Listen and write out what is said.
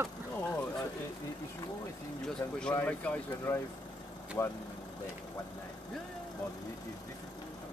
No, if you want, I think you can Just question drive. You My car is okay. can drive one day, one night. Yeah. But it's difficult.